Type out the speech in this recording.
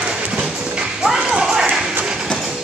One more.